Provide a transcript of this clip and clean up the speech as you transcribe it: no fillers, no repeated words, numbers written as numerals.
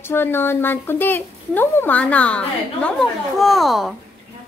저는 근데 너무 많아. 네, 너무 커.